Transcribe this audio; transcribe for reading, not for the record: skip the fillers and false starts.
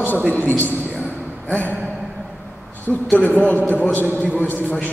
Cosa dell'Istria, eh? Tutte le volte poi sentivo questi fascisti.